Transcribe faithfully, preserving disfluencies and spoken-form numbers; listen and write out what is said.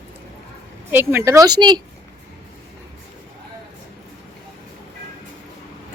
एक मिनिट रोशनी.